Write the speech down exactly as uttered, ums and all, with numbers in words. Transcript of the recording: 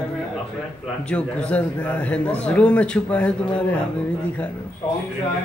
जो गुजर गया है नज़रों में छुपा है तुम्हारे, हमें भी दिखा दो।